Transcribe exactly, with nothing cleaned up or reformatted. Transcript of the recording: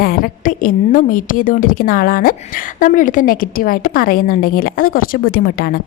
Direct എന്നും meet ചെയ്തുകൊണ്ടിരിക്കുന്ന ആളാണ് നമ്മുടെ അടുത്ത് നെഗറ്റീവായിട്ട് പറയുന്നുണ്ടെങ്കിൽ അത് കുറച്ച് ബുദ്ധിമുട്ടാണ്.